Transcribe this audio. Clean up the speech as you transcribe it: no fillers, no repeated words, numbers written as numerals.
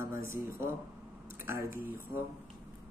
ლამაზი იყო, კარგი იყო.